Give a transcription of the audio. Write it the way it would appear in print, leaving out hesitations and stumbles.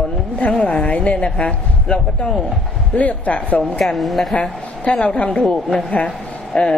ทั้งหลายเนี่ยนะคะเราก็ต้องเลือกสะสมกันนะคะถ้าเราทำถูกนะคะ